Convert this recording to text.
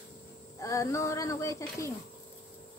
No run away, cacing.